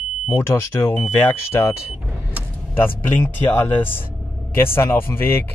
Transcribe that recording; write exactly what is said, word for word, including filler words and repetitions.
Motorstörung, Werkstatt. Das blinkt hier alles. Gestern auf dem Weg.